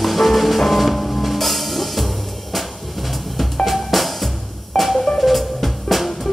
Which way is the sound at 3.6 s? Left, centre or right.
Centre.